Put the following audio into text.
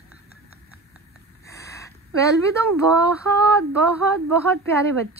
वेलवी तुम बहुत बहुत बहुत प्यारे बच्चे।